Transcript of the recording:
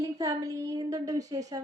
Family, എന്തുണ്ട് വിശേഷം?